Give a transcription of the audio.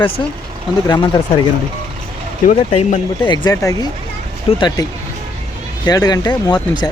Express, ಒಂದು ಗ್ರಾಮಾಂತರ ಸಾರಿಗೆ ನೋಡಿ. ಇವಾಗ ಟೈಮ್ ಬಂದ್ಬಿಟ್ಟು ಎಕ್ಸಾಕ್ಟಾಗಿ 2:30, 2 ಗಂಟೆ 30 ನಿಮಿಷ.